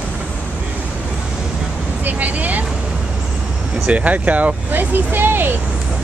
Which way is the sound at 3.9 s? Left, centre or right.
Right.